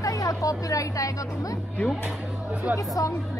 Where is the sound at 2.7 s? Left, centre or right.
Left.